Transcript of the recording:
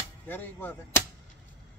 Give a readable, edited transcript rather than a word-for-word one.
Yari iguade.